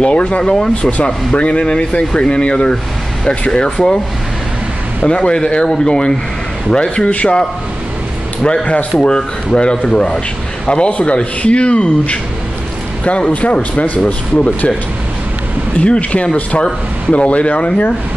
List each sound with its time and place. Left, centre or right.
0.0 s speech: left
5.0 s speech: left
7.1 s speech: left
8.9 s speech: centre
10.7 s speech: left
15.8 s speech: left